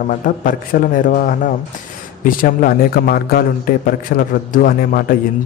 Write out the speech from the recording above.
పరీక్షల నిర్వహణ విషయంలో అనేక మార్గాలుంటే పరీక్షల రద్దు అనే మాట ఎందుకు?